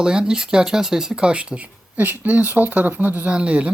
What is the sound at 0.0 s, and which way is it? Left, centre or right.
Speech, centre.